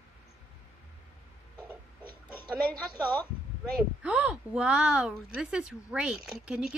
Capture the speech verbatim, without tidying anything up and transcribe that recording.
Tamen haso, rake. Oh, wow, this is rake. Can you give